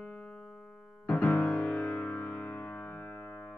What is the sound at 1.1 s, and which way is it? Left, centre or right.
Music, left.